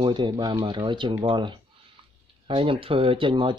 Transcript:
ទេបាទ100ជាងវ៉ុលហើយខ្ញុំធ្វើចេញមក។